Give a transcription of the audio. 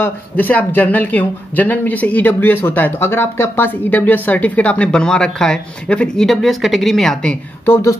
जैसे आप जनरल के हो, जनरल में जैसे EWS होता है, तो अगर आपके पास EWS certificate आपने बनवा रखा है या फिर EWS category में आते हैं तो दोस्तों।